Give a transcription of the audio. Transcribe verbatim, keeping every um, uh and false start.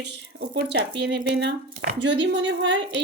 ওপর চাপিয়ে নেবে না। যদি মনে হয় এই।